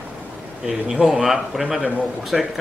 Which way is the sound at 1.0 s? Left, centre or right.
Centre.